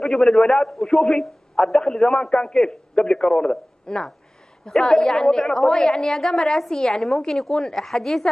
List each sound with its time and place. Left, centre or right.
0.0 s a woman's voice: centre